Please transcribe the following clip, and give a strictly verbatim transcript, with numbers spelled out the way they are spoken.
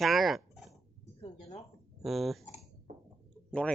ช้าอ่ะ เครื่องจะน็อก อืม รถอะไร